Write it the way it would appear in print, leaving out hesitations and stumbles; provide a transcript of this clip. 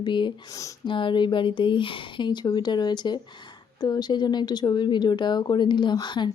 বিয়ে, আর এই বাড়িতেই এই ছবিটা রয়েছে, তো সেই জন্য একটু ছবির ভিডিওটাও করে নিলাম আর।